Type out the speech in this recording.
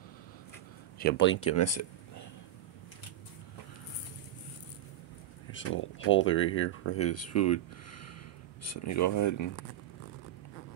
If you blink, you miss it. Here's a little holder right here for his food. So let me go ahead and